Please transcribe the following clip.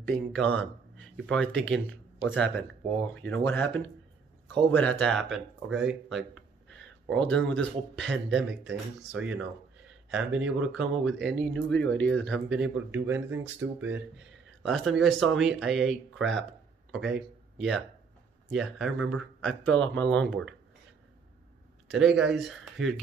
Been gone. You're probably thinking, what's happened? Well, you know what happened? COVID had to happen, okay? Like, we're all dealing with this whole pandemic thing, so you know, haven't been able to come up with any new video ideas and haven't been able to do anything stupid. Last time you guys saw me, I ate crap, okay? Yeah, I remember. I fell off my longboard. Today, guys, I'm here to